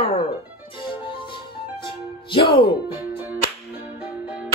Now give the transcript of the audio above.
Yo!